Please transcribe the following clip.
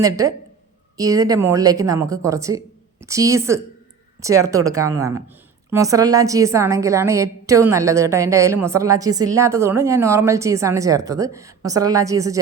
എന്നിട്ട് ഇതിന്റെ മുകളിലേക്ക് നമുക്ക് കുറച്ച് ചീസ് ചേർത്ത് കൊടുക്കാവുന്നതാണ്. മൊസറല്ല ചീസ് ആണെങ്കിലാണ് ഏറ്റവും നല്ലത് കേട്ടോ. എന്റെ കയ്യിൽ മൊസറല്ല ചീസ് ഇല്ലാത്തത് കൊണ്ട് ഞാൻ നോർമൽ ചീസാണ് ചേർത്തത്. Mozzarella cheese.